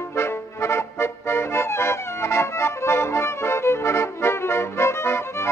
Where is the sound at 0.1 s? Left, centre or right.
Left.